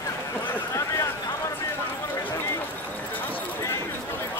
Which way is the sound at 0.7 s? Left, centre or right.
Left.